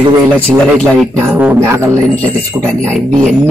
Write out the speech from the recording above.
7,000 చిల్లర ఇట్లా పెట్టినా ఓ మేకలు ఇట్లా తెచ్చుకుంటాను. అవి అన్ని.